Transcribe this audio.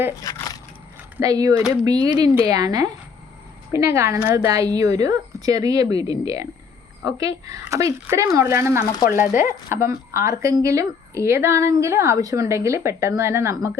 ദാ ഈ ഒരു ബീഡിന്റെയാണ്. പിന്നെ കാണുന്നത് ദാ ഈ ഒരു ചെറിയ ബീഡിന്റെയാണ്. ഓക്കെ, അപ്പോൾ ഇത്രയും മോഡലാണ് നമുക്കുള്ളത്. അപ്പം ആർക്കെങ്കിലും ഏതാണെങ്കിലും ആവശ്യമുണ്ടെങ്കിൽ പെട്ടെന്ന് തന്നെ നമുക്ക്.